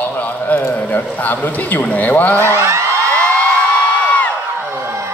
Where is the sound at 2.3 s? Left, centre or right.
Right.